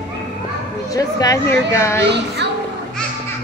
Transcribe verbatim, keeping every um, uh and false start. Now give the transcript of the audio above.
We just got here, guys.